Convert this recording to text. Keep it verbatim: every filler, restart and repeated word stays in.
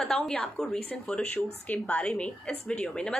बताऊंगी आपको recent photoshoots के बारे में इस वीडियो में।